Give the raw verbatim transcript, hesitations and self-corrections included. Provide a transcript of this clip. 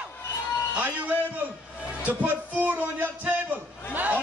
Are you able to put food on your table?